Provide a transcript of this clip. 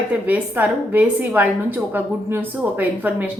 అయితే వేస్తారు. వేసి వాళ్ళ నుంచి ఒక గుడ్ న్యూస్, ఒక ఇన్ఫర్మేషన్.